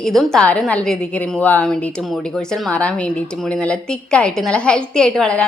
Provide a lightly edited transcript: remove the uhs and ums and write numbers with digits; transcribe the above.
ഇതും താരൻ നല്ല രീതിക്ക് റിമൂവ് ആവാൻ വേണ്ടിയിട്ട്, മുടി കൊഴിച്ചിൽ മാറാൻ വേണ്ടിയിട്ട്, മുടി നല്ല തിക്കായിട്ട് നല്ല ഹെൽത്തി ആയിട്ട് വളരാൻ